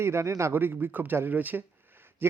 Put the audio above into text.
ইরানে নাগরিক বিক্ষোভ জারি রয়েছে।